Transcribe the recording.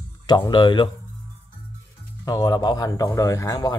Trọn đời luôn, nó gọi là bảo hành trọn đời, hãng bảo hành.